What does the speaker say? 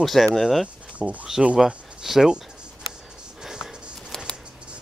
Sand there though, or silver silt.